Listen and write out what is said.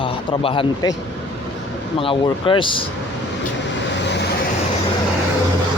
Trabahante, mga workers.